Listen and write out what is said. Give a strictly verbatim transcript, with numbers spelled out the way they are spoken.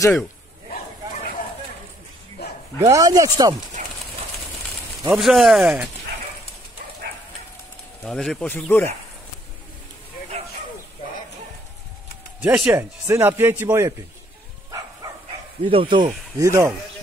Andrzeju. Ganiać tam! Dobrze! Należy poszły w górę. Dziesięć! Syna pięć i moje pięć. Idą tu, idą.